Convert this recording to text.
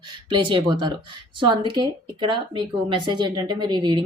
Play చేయబోతారు. So అందుకే ఇక్కడ మీకు మెసేజ్ ఏంటంటే మీరు ఈ రీడింగ్.